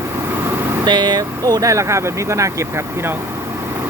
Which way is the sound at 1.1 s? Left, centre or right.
Right.